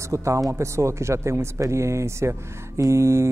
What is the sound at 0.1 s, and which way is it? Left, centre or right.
A woman's voice, right.